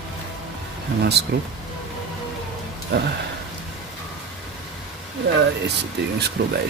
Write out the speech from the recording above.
Yung mga screw. Yes, ito yung screw guys.